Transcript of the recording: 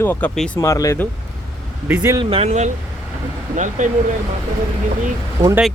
ఒక్క పీస్ మారలేదు. Diesel manual, 43,000 మాత్రమే తిరిగింది. హుండై.